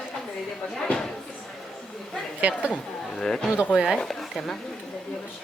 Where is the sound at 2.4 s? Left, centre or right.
Right.